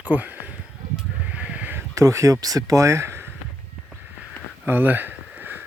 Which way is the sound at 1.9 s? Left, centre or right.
Right.